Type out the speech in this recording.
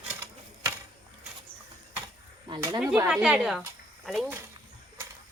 നല്ലോണം. പാട്ട് പാടുവോ അല്ലെങ്കിൽ?